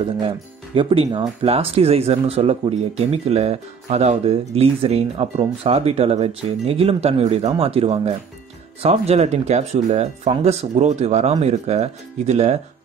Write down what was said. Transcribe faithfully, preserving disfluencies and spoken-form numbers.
எப்படின்னா பிளாஸ்டிசைசர்னு சொல்லக்கூடிய கெமிக்கலை, அதாவது கிளீசரின் அப்புறம் சார்பிட்டாலை வச்சு நெகிழும் தன்மையுடையதாக மாற்றிடுவாங்க. சாஃப்ட் ஜெலட்டின் கேப்சூலில் ஃபங்கஸ் குரோத் வராமல் இருக்க இதில்